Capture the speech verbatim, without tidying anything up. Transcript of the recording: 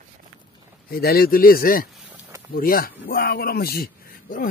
এই দালি উতলি আছে, বঢ়িয়া। বাহ, গৰম হৈছে, গৰম।